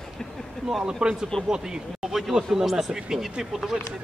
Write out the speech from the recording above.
Ну, але принцип роботи їх виділити, можна собі підійти, подивитися.